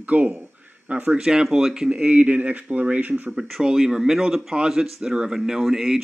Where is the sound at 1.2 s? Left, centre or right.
Centre; by 3.3 s right.